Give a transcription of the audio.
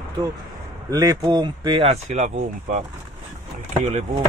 Le pompe, anzi la pompa, perché io le pompe.